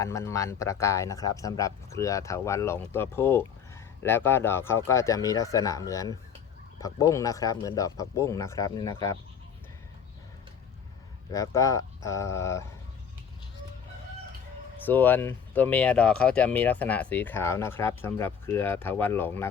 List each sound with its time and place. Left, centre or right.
0.0 s speech: centre
11.3 s speech: centre
14.8 s speech: centre